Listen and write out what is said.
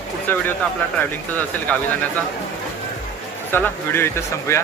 पुढचा व्हिडिओ तर आपला ट्रॅव्हलिंगचाच असेल, गावी जाण्याचा. चला, व्हिडिओ इथेच संपूया.